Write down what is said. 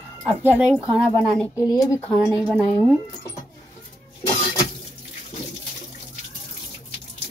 अब चल रही हूँ खाना बनाने के लिए, भी खाना नहीं बनाई हूँ।